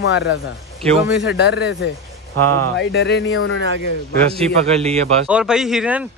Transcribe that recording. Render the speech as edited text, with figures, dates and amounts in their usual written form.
मार रहा था। क्यों? हम इसे डर रहे थे। हाँ। भाई डरे नहीं है, उन्होंने आगे रस्सी पकड़ ली है बस। और भाई हिरन।